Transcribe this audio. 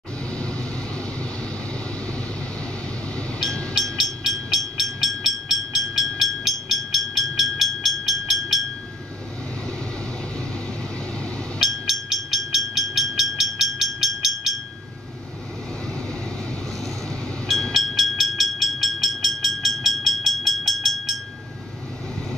(no speech)